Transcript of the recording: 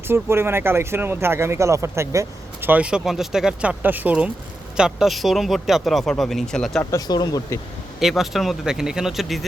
প্রচুর পরিমাণে কালেকশনের মধ্যে আগামীকাল অফার থাকবে 650 টাকার চারটা শোরুম ভর্তি আপনারা অফার পাবেন ইনশাল্লাহ, চারটা শোরুম ভর্তি। এই পাঁচটার মধ্যে দেখেন, এখানে হচ্ছে।